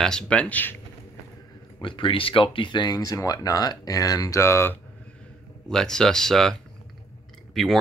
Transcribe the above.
Bench with pretty sculpty things and whatnot, and lets us be warm.